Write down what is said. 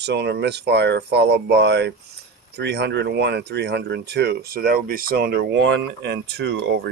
Cylinder misfire, followed by 301 and 302. So that would be cylinder 1 and 2 over